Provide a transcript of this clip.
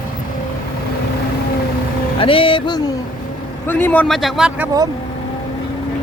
อันนี้เพิ่งนิมนต์มาจากวัดครับผม